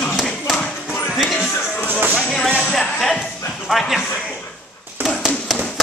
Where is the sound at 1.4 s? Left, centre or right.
Left.